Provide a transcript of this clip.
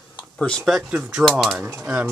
Perspective drawing, and